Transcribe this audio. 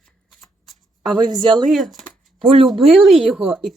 А ви взяли, полюбили його і